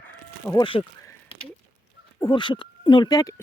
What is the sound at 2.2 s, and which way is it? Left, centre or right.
Speech, left.